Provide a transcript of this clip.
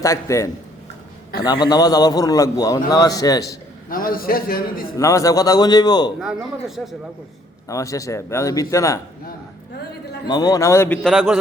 থাকতেন। আর আমার নামাজ আবার পড়ন লাগবো, আমার নামাজ শেষ। নামাজ শেষ হয়ে দিছি। নামাজ কথা কোন যাইব? না, নামাজের শেষে লাভ করছি। নামাজ শেষে বিত্তে না মামু, নামাজের বিত্তারা করছে।